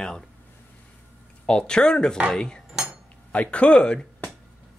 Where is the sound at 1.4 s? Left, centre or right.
Centre.